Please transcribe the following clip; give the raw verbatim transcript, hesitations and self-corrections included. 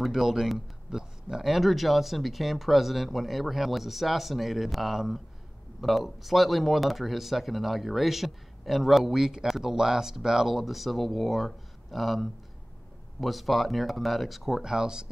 Rebuilding the. Now, Andrew Johnson became president when Abraham Lincoln was assassinated, um, about slightly more than after his second inauguration, and a week after the last battle of the Civil War um, was fought near Appomattox Courthouse.